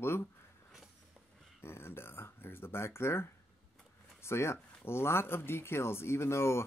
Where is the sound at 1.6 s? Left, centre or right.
Left.